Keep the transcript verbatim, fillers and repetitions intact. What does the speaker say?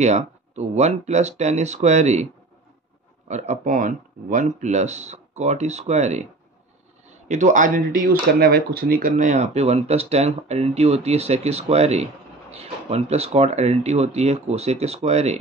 गया तो one plus tan square A और upon one plus cot square A। ये तो आइडेंटिटी यूज़ करना है भाई, कुछ नहीं करना है यहाँ पे। One plus tan identity होती है sec square A, one plus cot identity होती है कोसेक स्क्वायर ए।